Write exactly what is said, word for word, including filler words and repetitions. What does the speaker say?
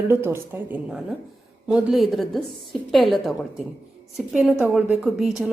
ಎರಡು ತೋರಿಸ್ತಾ ಇದ್ದೀನಿ ನಾನು. ಮೊದಲು ಇದರದ್ದು ಸಿಪ್ಪೆ ಎಲ್ಲ ತಗೊಳ್ತೀನಿ. ಸಿಪ್ಪೆನೂ ತಗೊಳ್ಬೇಕು, ಬೀಜನೂ.